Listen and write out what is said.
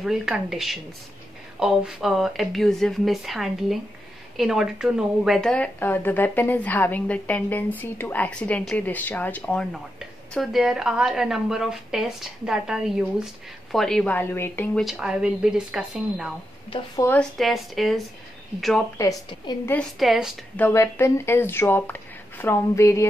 Conditions of abusive mishandling in order to know whether the weapon is having the tendency to accidentally discharge or not. So there are a number of tests that are used for evaluating, which I will be discussing now. The first test is drop testing. In this test, the weapon is dropped from various